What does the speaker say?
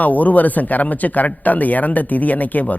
ஒரு வருஷம் கரமிச்சு கரெக்டாக அந்த இறந்த திதி அன்னைக்கே வரும்.